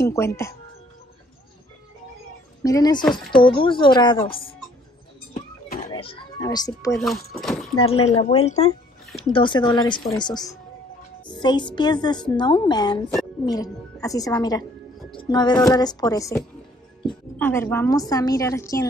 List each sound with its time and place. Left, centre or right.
0.0 s speech: centre
2.6 s speech: centre
3.1 s speech: centre
3.4 s speech: centre
5.9 s a woman's voice: centre
7.0 s speech: centre
7.8 s a woman's voice: left